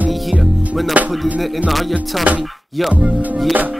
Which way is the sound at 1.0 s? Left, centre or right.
Right.